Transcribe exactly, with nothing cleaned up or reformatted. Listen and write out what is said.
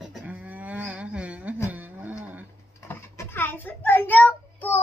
อืมหืมหืม ถ่ายฟุตบอลโลกปู